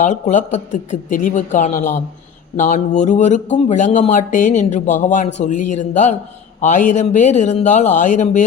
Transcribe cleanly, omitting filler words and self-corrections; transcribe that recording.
குழப்பத்துக்கு தெளிவு காணலாம். நான் ஒருவருக்கும் விளங்க மாட்டேன் என்று பகவான் சொல்லியிருந்தால் 1000 பேர் இருந்தால் 1000 பேர்.